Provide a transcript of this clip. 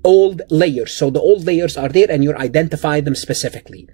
old layers. So the old layers are there and you identify them specifically.